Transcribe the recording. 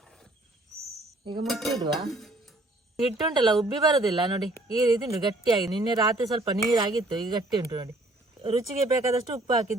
ಈಗ ಮುಚ್ಚಿಡುವ. ಹಿಟ್ಟುಂಟಲ್ಲ, ಉಬ್ಬಿ ಬರೋದಿಲ್ಲ ನೋಡಿ, ಈ ರೀತಿ ಉಂಟು ಗಟ್ಟಿಯಾಗಿ. ನಿನ್ನೆ ರಾತ್ರಿ ಸ್ವಲ್ಪ ನೀರಾಗಿತ್ತು, ಈಗ ಗಟ್ಟಿ ಉಂಟು ನೋಡಿ. ರುಚಿಗೆ ಬೇಕಾದಷ್ಟು ಉಪ್ಪು ಹಾಕಿ.